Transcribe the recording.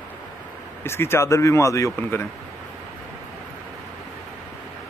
इसकी चादर भी मुआज़ भाई ओपन करें।